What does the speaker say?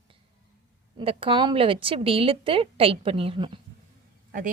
இந்த காம்பில் வச்சு இப்படி இழுத்து டைட் பண்ணிடணும். அதே.